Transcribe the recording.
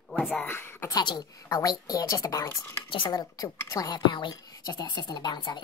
Was attaching a weight here just to balance, just a little 2.5 pound weight, just to assist in the balance of it.